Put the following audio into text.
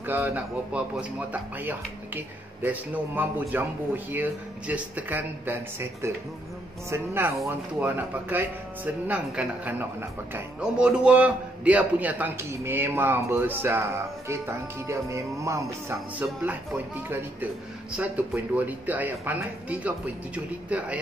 Ke nak berapa-apa semua tak payah. Okay, there's no mumbo jumbo here. Just tekan dan settle. Senang orang tua nak pakai, senang kanak-kanak nak pakai. Nombor dua, dia punya tangki memang besar. Okay, tangki dia memang besar, 11.3 liter. 1.2 liter air panas, 3.7 liter air.